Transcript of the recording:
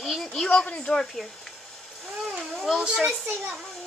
You open the door up here. We'll say that.